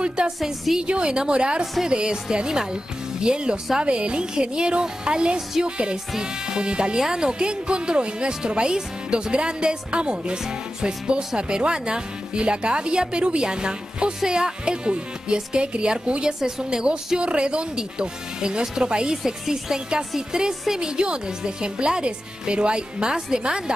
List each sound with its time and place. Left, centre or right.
0.2 s a woman's voice: right